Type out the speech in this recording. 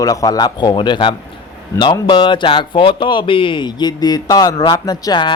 ตัวละครลับโผล่มาด้วยครับ น้องเบอร์จากโฟโต้บียินดีต้อนรับนะจ๊ะ